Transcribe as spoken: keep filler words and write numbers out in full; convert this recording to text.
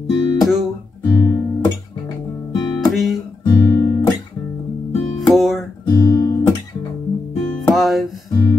Two, three, four, five.